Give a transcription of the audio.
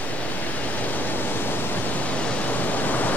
(no speech)